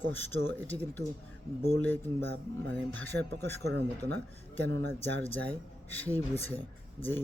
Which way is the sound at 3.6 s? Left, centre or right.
Right.